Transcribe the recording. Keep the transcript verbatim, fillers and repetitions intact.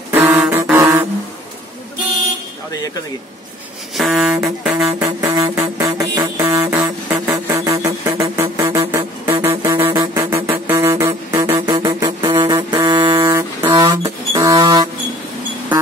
जाऊ दे, एकच घे.